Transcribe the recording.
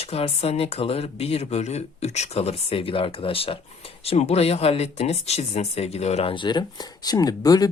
Çıkarsa ne kalır? 1 bölü 3 kalır sevgili arkadaşlar. Şimdi burayı hallettiniz. Çizin sevgili öğrencilerim. Şimdi bölü